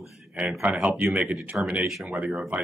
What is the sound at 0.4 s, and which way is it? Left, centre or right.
Speech, centre.